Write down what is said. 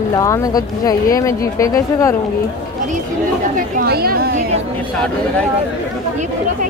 ला मेरे को चाहिए, मैं जीपे कैसे करूँगी? और ये सिंदूर का पैकेट भैया, ये पूरा।